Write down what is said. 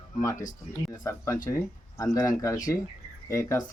మాటిస్తుంది. సర్పంచ్ని అందరం కలిసి ఏక.